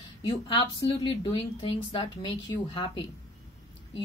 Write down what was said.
You absolutely doing things that make you happy.